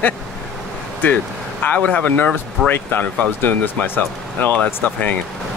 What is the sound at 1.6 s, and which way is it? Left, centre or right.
Speech, left.